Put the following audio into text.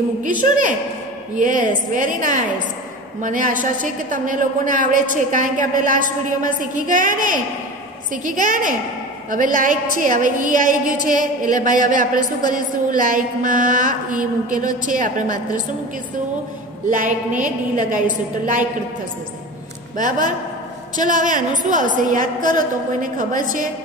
મૂકીશું ને? Yes, very nice. મને આશા છે કે તમને લોકોને આવડે છે, કારણ કે આપણે લાસ્ટ વિડીયોમાં શીખી ગયા ને? શીખી ગયા ને? હવે લાઈક છે, હવે ઈ આવી ગયું છે, એટલે ભાઈ હવે આપણે શું કરીશું? લાઈકમાં ઈ મૂકેલો છે, આપણે માત્ર શું મૂકીશું? લાઈકને ડી લગાવીશું તો લાઈક થશે, બરાબર? ચલો, હવે આનું શું આવશે? યાદ કરો તો, કોઈને ખબર છે?